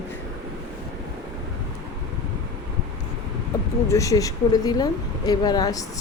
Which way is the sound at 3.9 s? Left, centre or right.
Centre.